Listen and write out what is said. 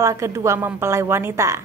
Kedua mempelai wanita.